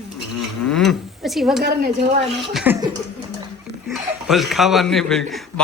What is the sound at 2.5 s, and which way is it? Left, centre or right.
Speech, centre.